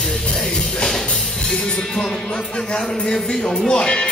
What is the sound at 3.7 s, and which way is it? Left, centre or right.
Music, left.